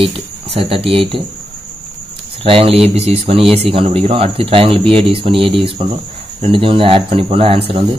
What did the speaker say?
8, sorry, 38. Triangle ABC use பண்ணி AC கண்டுபிடிக்கிறோம். அடுத்து triangle PAT use பண்ணி ஏடி யூஸ் பண்ணுறோம். ரெண்டுத்தையும் வந்து ஆட் பண்ணி போனால் ஆன்சர் வந்து.